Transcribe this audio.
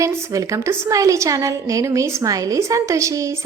Friends, welcome to Smiley channel. నేను మీ smiley Santoshi.